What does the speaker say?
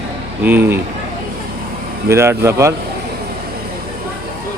বিরাট ব্যাপার।